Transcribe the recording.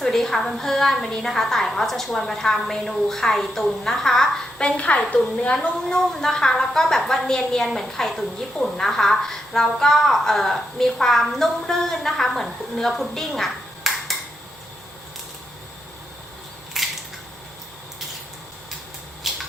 สวัสดีค่ะเพื่อนๆวันนี้นะคะต่ายก็จะชวนมาทำเมนูไข่ตุ๋นนะคะ เป็นไข่ตุ๋นเนื้อนุ่มๆนะคะ แล้วก็แบบว่าเนียนๆเหมือนไข่ตุ๋นญี่ปุ่นนะคะแล้วก็ มีความนุ่มลื่นนะคะ เหมือนเนื้อพุดดิ้งอะ่ะ